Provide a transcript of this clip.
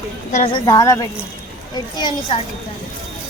तर असं 10ला भेटणार, 80 आणि 60 रुपयाला.